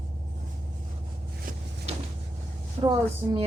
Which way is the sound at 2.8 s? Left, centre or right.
Centre.